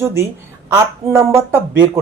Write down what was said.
যদি 8 নাম্বারটা বের করতে।